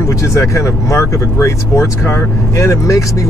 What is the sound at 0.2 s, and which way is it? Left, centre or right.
Speech, left.